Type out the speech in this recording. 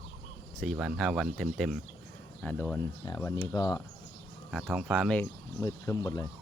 4 วัน 5 วันเต็มๆโดนวันนี้ก็ ท้องฟ้าไม่มืดครึ้มหมดเลย